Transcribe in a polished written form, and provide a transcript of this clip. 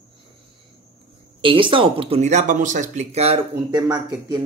En esta oportunidad vamos a explicar un tema que tiene